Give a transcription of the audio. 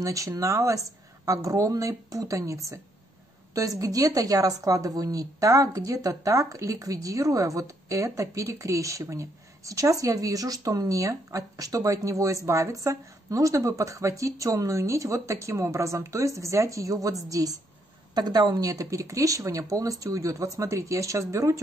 Начиналось огромной путаницы. То есть где-то я раскладываю нить так, где-то так, ликвидируя вот это перекрещивание. Сейчас я вижу, что мне, чтобы от него избавиться, нужно бы подхватить темную нить вот таким образом, то есть взять ее вот здесь. Тогда у меня это перекрещивание полностью уйдет. Вот смотрите, я сейчас беру